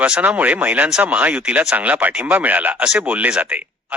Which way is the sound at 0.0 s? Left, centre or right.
Right.